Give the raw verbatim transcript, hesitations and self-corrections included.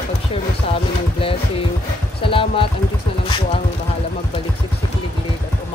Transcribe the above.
Pag-share mo sa amin ng blessing. Salamat. Ang Diyos na lang po ang bahala magbalik siksik liglig at.